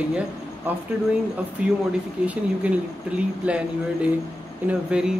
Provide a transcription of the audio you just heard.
है। After doing a few modification you can literally plan your day in a very